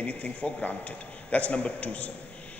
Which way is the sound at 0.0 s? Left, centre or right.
Left.